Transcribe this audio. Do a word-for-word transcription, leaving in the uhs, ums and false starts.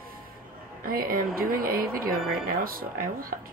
I am doing a video right now, so I will have to.